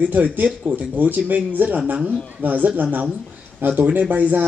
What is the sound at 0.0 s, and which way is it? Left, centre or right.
Speech, right.